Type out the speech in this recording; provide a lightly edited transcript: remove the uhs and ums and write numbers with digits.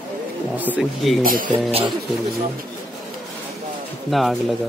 यहाँ पे कुछ भी नहीं बचा है आग के लिए, इतना आग लगा।